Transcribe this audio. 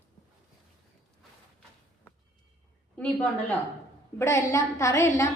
ഇനിയിപ്പോൾ ഉണ്ടല്ലോ ഇവിടെ എല്ലാം തറയെല്ലാം.